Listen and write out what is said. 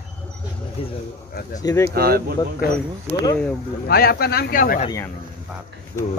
ये देखिए भाई, आपका नाम क्या हुआ?